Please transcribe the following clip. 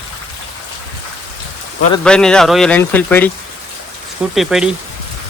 ભરતભાઈની જા royal Enfield પડી, scooty પડી.